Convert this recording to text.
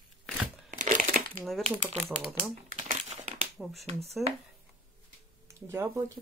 Наверное, показала, да? В общем, сыр, яблоки.